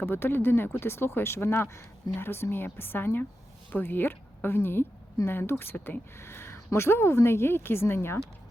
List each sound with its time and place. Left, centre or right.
0.0 s speech: left